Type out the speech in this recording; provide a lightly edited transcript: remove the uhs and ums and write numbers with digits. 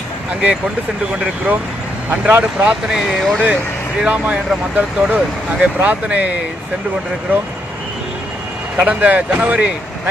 அங்கே கொண்டு சென்று கொண்டிருக்கிறோம். அன்றாட பிரார்த்தனையோடு ஸ்ரீராமா என்ற மந்திரத்தோடு அங்கே பிரார்த்தனை சென்று கொண்டிருக்கிறோம். கடந்த ஜனவரி